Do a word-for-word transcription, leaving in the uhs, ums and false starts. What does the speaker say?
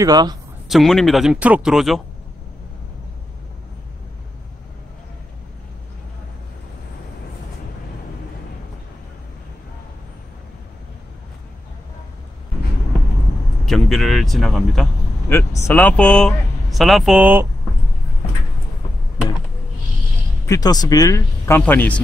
여기가 정문입니다. 지금 트럭 들어오죠? 경비를 지나갑니다. 예, Salamat po, salamat po. 네. 피터스빌 간판이 있습니다.